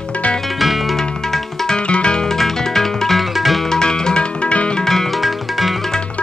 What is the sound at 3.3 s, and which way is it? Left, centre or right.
Music, centre.